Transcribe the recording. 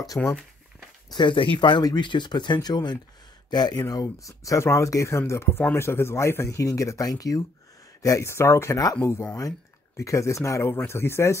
To him, says that he finally reached his potential and that, you know, Seth Rollins gave him the performance of his life and he didn't get a thank you. That Cesaro cannot move on because it's not over until he says.